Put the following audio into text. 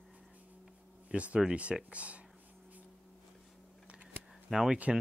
is 36. Now we can